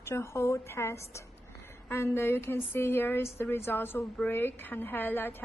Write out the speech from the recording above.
The whole test, and you can see here is the results of brake and headlight.